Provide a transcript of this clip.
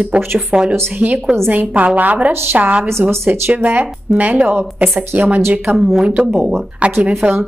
E portfólios ricos em palavras-chave você tiver, melhor. Essa aqui é uma dica muito boa. Aqui vem falando